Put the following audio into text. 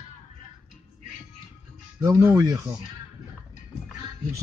Давно уехал.